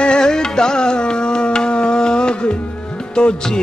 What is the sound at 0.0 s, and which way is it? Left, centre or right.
Music, left.